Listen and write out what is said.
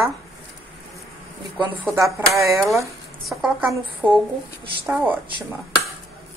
E quando for dar pra ela, só colocar no fogo, está ótima.